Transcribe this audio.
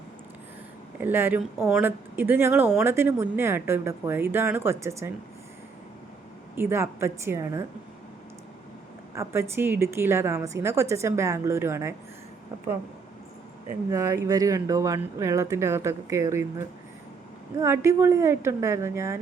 എല്ലാവരും ഇത് ഞങ്ങൾ ഓണത്തിന് മുന്നേ ആട്ടോ ഇവിടെ പോയത്. ഇതാണ് കൊച്ചച്ഛൻ, ഇത് അപ്പച്ചിയാണ്. അപ്പച്ചി ഇടുക്കിയിലാണ് താമസിക്കുന്നത്, കൊച്ചച്ഛൻ ബാംഗ്ലൂരുമാണ്. അപ്പം എന്താ ഇവർ കണ്ടോ വെള്ളത്തിന്റെ അകത്തൊക്കെ കയറി നിന്ന് അടിപൊളിയായിട്ടുണ്ടായിരുന്നു. ഞാൻ.